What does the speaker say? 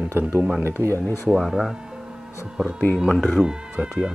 Dentuman itu yakni suara seperti menderu. Jadi